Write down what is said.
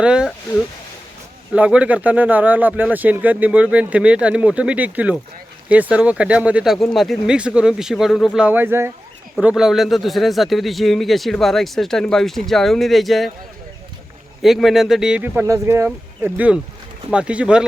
लागवड करताना नारळाला आपल्याला शेणखत, निंबोळी पेंड, थिमेट आणि मोठं मीठ 1 किलो हे सर्व खड्ड्यामध्ये टाकून मातीत मिक्स करून पिशवी पाडून रोप लावायचं आहे. रोप लावल्यानंतर दुसऱ्या आणि सातव्या दिवशी ह्युमिक ॲसिड 12-61 आणि 22 इंची आळवणी द्यायची आहे. एक महिन्यानंतर DAP 50 gram देऊन मातीची भर.